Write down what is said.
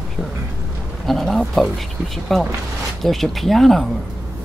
Sure. And an outpost. He said, well, there's a piano.